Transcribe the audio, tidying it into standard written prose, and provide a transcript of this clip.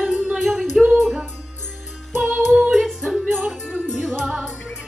Вьюга по улицам мертвым мела.